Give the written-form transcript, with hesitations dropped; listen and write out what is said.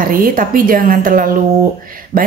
Tapi jangan terlalu banyak.